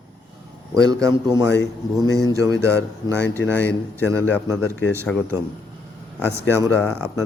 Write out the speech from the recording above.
Welcome to my ভূমিহীন জমিদার 99 চ্যানেলে আপনাদেরকে স্বাগতম। আজকে আমরা আপনাদের।